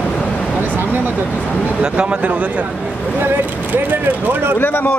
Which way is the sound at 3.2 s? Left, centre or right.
Right.